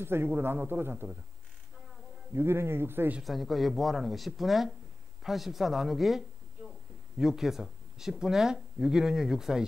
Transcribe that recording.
84 6으로 나누어 떨어져 안 떨어져? 6 1은 6, 6, 4, 24니까 얘 뭐 하라는 거야? 10분의 84 나누기 6 해서 10분의 6 1은 6, 4,